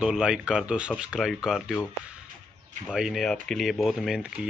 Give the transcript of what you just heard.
दो, लाइक कर दो, सब्सक्राइब कर दो। भाई ने आपके लिए बहुत मेहनत की।